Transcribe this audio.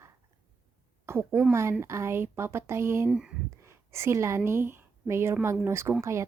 hukuman ay papatayin sila ni Mayor Magnus kung kaya.